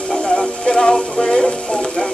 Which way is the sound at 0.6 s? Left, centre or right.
Centre.